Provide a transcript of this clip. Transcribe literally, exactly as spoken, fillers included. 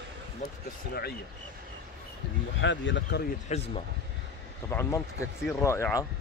المنطقة الصناعية المحاذية لقرية حزمة. طبعا منطقة كثير رائعة.